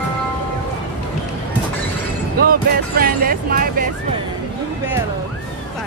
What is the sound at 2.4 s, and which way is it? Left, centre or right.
Speech, right.